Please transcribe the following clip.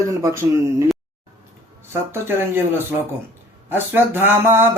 పక్షం. సప్త చిరంజీవుల శ్లోకం. అశ్వత్థామ.